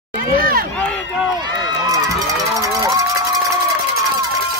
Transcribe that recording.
There you go.